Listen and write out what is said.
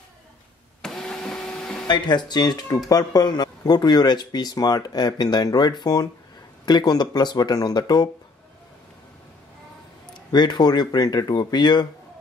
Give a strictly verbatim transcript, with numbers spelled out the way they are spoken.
Light has changed to purple. Now go to your H P Smart app in the Android phone. Click on the plus button on the top. Wait for your printer to appear.